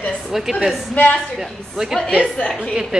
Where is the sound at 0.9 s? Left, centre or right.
Left.